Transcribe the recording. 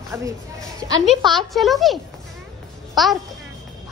अभी। अनवी park चलोगी? Park.